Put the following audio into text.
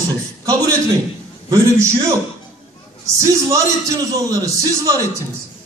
Kabul etmeyin. Böyle bir şey yok. Siz var ettiniz onları. Siz var ettiniz.